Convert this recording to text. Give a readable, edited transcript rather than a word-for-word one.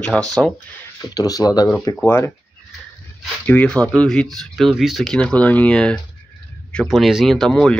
De ração que eu trouxe lá da agropecuária. Eu ia falar, pelo visto aqui na codorninha japonesinha tá molhado.